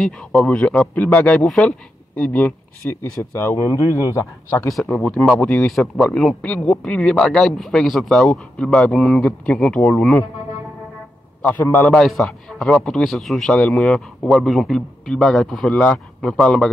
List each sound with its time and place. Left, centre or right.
0.0 s a man's voice: centre
2.8 s a man's voice: left
3.3 s speech: left
4.8 s a man's voice: left; by 8.2 s centre
8.2 s speech: centre
11.4 s a man's voice: left
11.9 s a man's voice: centre
13.5 s a man's voice: centre